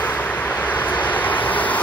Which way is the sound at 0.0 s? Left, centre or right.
Left.